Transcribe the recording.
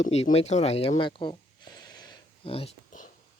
อีกไม่เท่าไหร่ยังมากก็